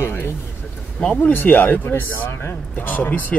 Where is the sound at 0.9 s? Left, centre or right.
Left.